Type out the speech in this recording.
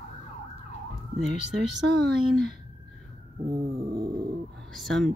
There's their sign. Ooh, some.